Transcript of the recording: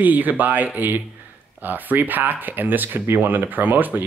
You could buy a free pack, and this could be one of the promos, but you